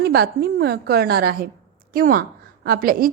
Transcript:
बातमी कळणार आहे किंवा आपल्या.